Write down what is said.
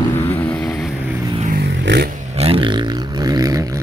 (no speech)